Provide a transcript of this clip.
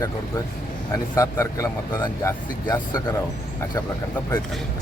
करतोय आणि 7 तारखेला मतदान जास्तीत जास्त करावं अशा प्रकारचा प्रयत्न करतोय.